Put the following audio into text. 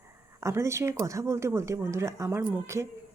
আপনাদের সঙ্গে কথা বলতে বলতে বন্ধুরা আমার মুখে।